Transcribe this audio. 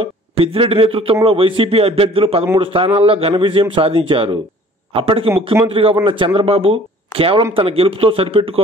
పెద్దిరెడ్డి నేతృత్వంలో వైసీపీ అభ్యర్థులు 13 స్థానాల్లో ఘన విజయం సాధించారు. అప్పటికి ముఖ్యమంత్రిగా ఉన్న చంద్రబాబు కేవలం తన గెలుపుతో సరిపెట్టుకో.